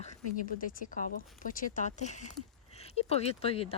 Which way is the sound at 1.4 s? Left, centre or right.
Left.